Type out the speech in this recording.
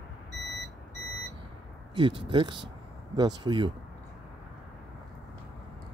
Good, Dex, that's for you.